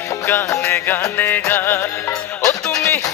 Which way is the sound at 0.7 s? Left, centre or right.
Left.